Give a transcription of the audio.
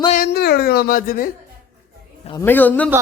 അമ്മ എന്തിനു കൊടുക്കണം അമ്മ അച്ഛന്? അമ്മയ്ക്ക് ഒന്നും.